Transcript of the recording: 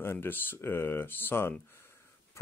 And the sun.